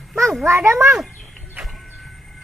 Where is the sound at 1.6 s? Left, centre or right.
Centre.